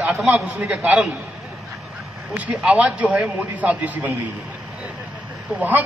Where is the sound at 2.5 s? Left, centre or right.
Centre.